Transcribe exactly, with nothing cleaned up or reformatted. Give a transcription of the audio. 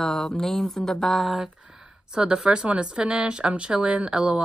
Uh, names in the back. So the first one is finished. I'm chilling, L O L.